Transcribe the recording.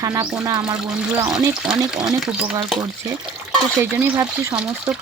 ছানাপোনা আমার বন্ধুরা অনেক অনেক অনেক উপকার করছে। তো সেই জন্যই ভাবছি সমস্ত।